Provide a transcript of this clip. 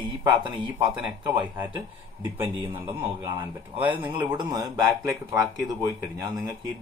ഈ പാത്തിനെയൊക്കെ Y hat depend ചെയ്യുന്നുണ്ടെന്ന് നമുക്ക് കാണാൻ പറ്റും. അതായത് നിങ്ങൾ ഇവിടുന്ന് ബാക്കിലേക്ക് ട്രാക്ക് ചെയ്ത് പോയി കഴിഞ്ഞാൽ നിങ്ങൾക്ക് ഈ